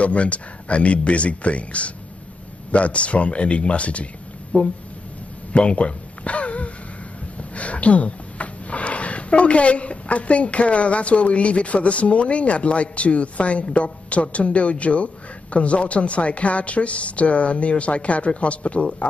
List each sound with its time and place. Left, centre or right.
0.0 s speech: left
5.5 s a sound: left
7.5 s speech: left